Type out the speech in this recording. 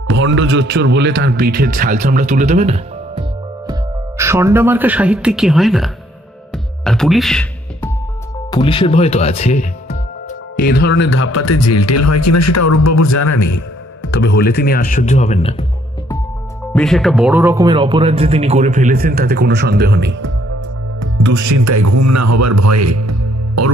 ভণ্ড জোচ্চোর বলে তার পিঠের ছাল চামড়া তুলে দেবে না? সন্ডা মার্কা সাহিত্যিক কি হয় না? আর পুলিশ? পুলিশের ভয় তো আছে। এ ধরনের ধাপ্পাতে জেল টেল হয় কিনা সেটা অরূপবাবুর জানা নেই, তবে হলে তিনি আশ্চর্য হবেন না। বেশ একটা বড় রকমের অপরাধ যে তিনি করে ফেলেছেন তাতে কোনো সন্দেহ নেই। দুশ্চিন্তায় ঘুম না হবার ভয়ে।